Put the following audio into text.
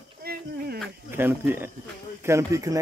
Canopy connect.